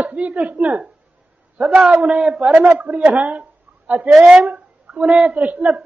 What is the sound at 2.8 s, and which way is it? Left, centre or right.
A woman's voice, right.